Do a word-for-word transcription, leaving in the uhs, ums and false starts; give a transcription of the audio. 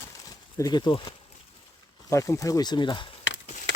이렇게 또 발품 팔고 있습니다.